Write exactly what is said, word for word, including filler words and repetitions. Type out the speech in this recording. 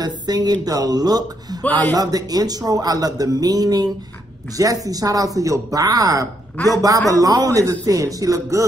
The singing, the look. But, I love the intro. I love the meaning. Jessie, shout out to your Bob. Your Bob I, I alone is a ten. She look good.